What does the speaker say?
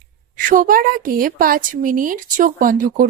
শোবার আগে 5 মিনিট চোখ বন্ধ করুন।